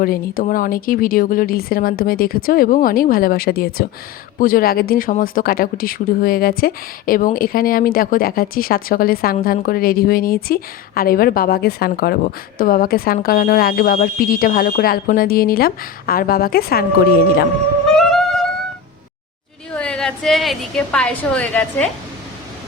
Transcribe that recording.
করে নি। তোমরা অনেকেই ভিডিওগুলো রিলসের মাধ্যমে দেখেছো এবং অনেক ভালোবাসা দিয়েছো। পুজোর আগের দিন সমস্ত কাটাকুটি শুরু হয়ে গেছে এবং এখানে আমি দেখো দেখাচ্ছি সাত সকালে স্নান ধান করে রেডি হয়ে নিয়েছি। আর এবার বাবাকে স্নান করাবো। তো বাবাকে স্নান করানোর আগে বাবার পিঁড়িটা ভালো করে আলপনা দিয়ে নিলাম আর বাবাকে স্নান করিয়ে নিলাম। খিচুড়ি হয়ে গেছে, এদিকে পায়েসও হয়ে গেছে।